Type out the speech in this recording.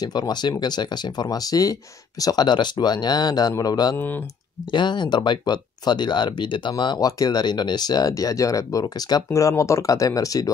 Informasi, mungkin saya kasih informasi besok ada race 2-nya, dan mudah-mudahan ya yang terbaik buat Fadil Arbi Detama, wakil dari Indonesia di ajang Red Bull Rookies Cup menggunakan motor KTM RC